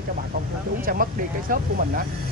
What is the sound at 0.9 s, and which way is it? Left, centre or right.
Speech, right.